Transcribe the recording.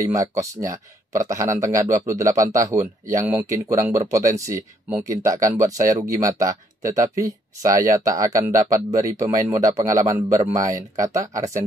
Menerima kosnya. Pertahanan tengah 28 tahun yang mungkin kurang berpotensi, mungkin takkan buat saya rugi mata. Tetapi saya tak akan dapat beri pemain muda pengalaman bermain, kata Arsene.